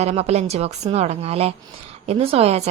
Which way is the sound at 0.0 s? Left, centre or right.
Right.